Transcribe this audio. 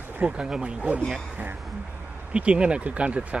พูดกันก็มาอย่างพูดอย่างเงี้ย ที่จริงนั่นนะคือการศึกษา